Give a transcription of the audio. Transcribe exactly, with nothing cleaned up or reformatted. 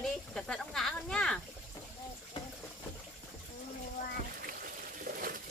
Đi, cẩn thận ông ngã con nhá.